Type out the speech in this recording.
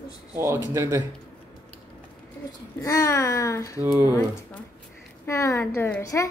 와, 긴장돼. 하나, 둘. 하나, 둘, 셋.